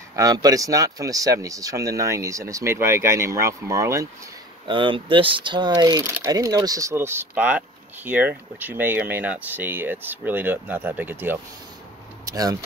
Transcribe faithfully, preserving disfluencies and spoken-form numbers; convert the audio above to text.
Um, but it's not from the seventies. It's from the nineties, and it's made by a guy named Ralph Marlin. Um, this tie, I didn't notice this little spot here, which you may or may not see. It's really not, not that big a deal. Um,